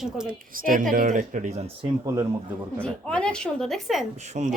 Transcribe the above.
করবেন। স্ট্যান্ডার্ড একটা ডিজাইন, সিম্পলের মধ্যে বোরকাটা। অনেক সুন্দর, দেখছেন? সুন্দর।